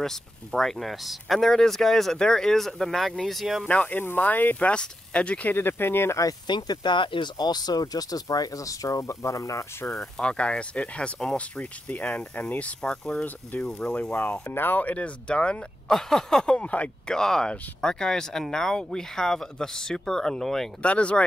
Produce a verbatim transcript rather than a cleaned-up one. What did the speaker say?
Crisp brightness. And there it is, guys. There is the magnesium. Now, in my best educated opinion, I think that that is also just as bright as a strobe, but I'm not sure. Oh, guys, it has almost reached the end, and these sparklers do really well. And now it is done. Oh my gosh. All right, guys, and now we have the super annoying. That is right.